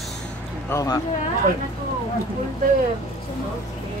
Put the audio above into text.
Oo nga. Folder. Okay.